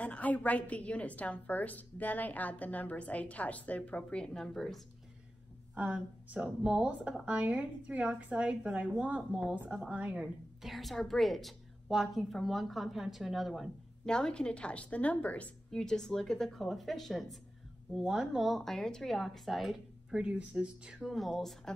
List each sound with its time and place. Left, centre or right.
0.0 s a woman's voice: centre
5.8 s a woman's voice: right; by 13.7 s centre
14.0 s a woman's voice: centre
20.2 s a woman's voice: centre
21.0 s a woman's voice: centre